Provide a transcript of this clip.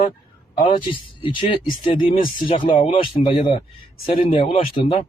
Araç içi istediğimiz sıcaklığa ulaştığında ya da serinliğe ulaştığında.